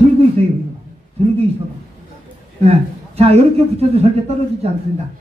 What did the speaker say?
들고 있어요. 이거. 들고 있어봐. 네. 자, 이렇게 붙여도 절대 떨어지지 않습니다.